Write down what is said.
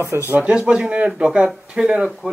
Office. र त्यसपछि उनीहरूले ढोका ठेलेर।